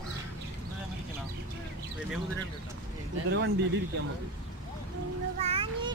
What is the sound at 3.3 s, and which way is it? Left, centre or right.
Speech, right.